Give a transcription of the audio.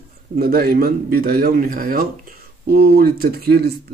عندنا دائما بداية ونهاية. وللتذكير.